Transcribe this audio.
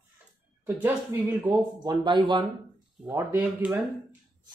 So just we will go one by one what they have given.